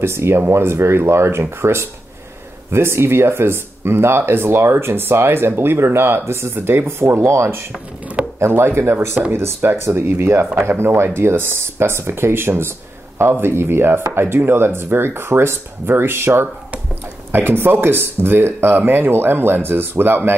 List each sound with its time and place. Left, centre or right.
0.0 s speech: right